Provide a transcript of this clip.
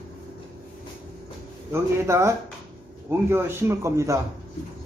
여기에다 옮겨 심을 겁니다.